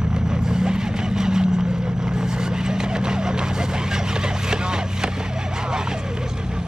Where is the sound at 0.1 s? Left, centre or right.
Centre.